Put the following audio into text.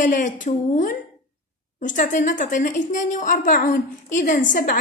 30 واش تعطينا؟ تعطينا 42. إذا 7.